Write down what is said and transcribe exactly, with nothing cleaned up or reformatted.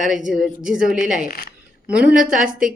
झिजवलेलं आहे. म्हणूनच आज ते.